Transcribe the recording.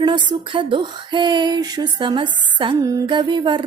सुखदुःखेषु समः सङ्गविवर्जितः।